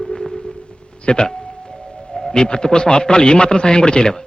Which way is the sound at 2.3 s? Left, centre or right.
Left.